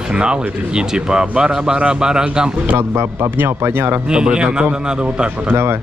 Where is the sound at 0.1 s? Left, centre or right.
Right.